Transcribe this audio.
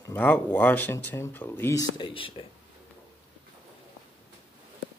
Mount Washington Police Station.